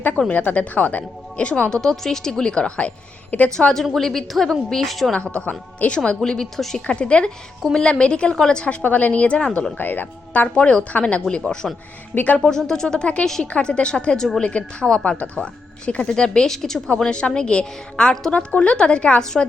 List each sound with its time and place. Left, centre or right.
0.3 s speech: left
1.7 s a woman's voice: centre; by 3.5 s left
3.9 s a woman's voice: centre
5.1 s speech: left
6.2 s a woman's voice: centre
6.8 s a woman's voice: left
8.8 s speech: left
9.7 s speech: left
10.5 s speech: left
12.1 s speech: left
12.4 s a woman's voice: centre